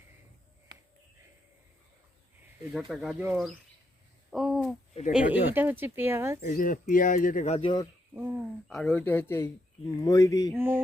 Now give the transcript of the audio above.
এটা গাজর। ও, এটা গাজর। এইটা হচ্ছে পেঁয়াজ। এই যে পেঁয়াজ, এটা গাজর। ও, আর ওইটা হচ্ছে এই ময়ূরী।